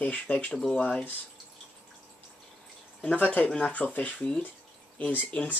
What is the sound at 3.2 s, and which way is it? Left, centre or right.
Speech, left.